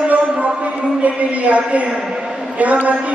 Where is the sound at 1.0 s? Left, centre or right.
Right.